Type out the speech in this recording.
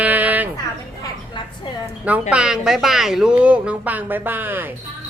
ง สาวเป็นแขกรับเชิญ น้องปาง bye bye ลูก น้องปาง bye bye.